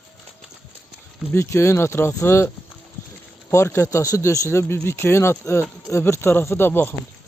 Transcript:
Bir köyün etrafı parke taşı döşeli, bir köyün öbür tarafı da bakın.